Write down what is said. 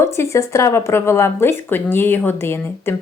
Духовці ця страва провела близько 1 години.